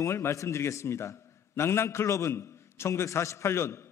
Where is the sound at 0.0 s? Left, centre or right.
Left.